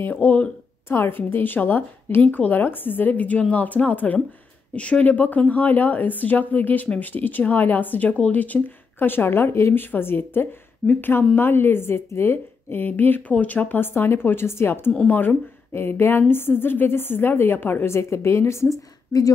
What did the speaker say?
O tarifimi de inşallah link olarak sizlere videonun altına atarım. Şöyle bakın, hala sıcaklığı geçmemişti. İçi hala sıcak olduğu için kaşarlar erimiş vaziyette. Mükemmel lezzetli bir poğaça, pastane poğaçası yaptım. Umarım beğenmişsinizdir ve de sizler de yapar özellikle beğenirsiniz.